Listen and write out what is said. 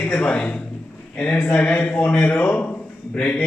লিখতে পারি, n এর জায়গায় 15 ব্র্যাকেট।